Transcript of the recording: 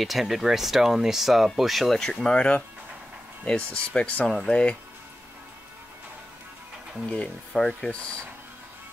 Attempted resto on this Busch electric motor. There's the specs on it there. Can get it in focus.